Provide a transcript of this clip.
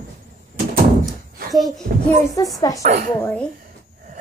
Okay, here's the special boy.